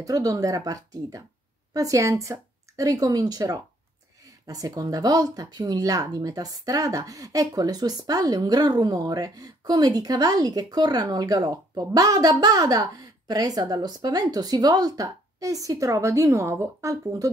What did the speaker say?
Donde era partita. Pazienza, ricomincerò. La seconda volta, più in là di metà strada, ecco alle sue spalle un gran rumore, come di cavalli che corrano al galoppo. Bada, bada! Presa dallo spavento, si volta e si trova di nuovo al punto.